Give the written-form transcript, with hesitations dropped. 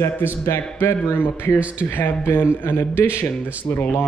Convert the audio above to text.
That this back bedroom appears to have been an addition, this little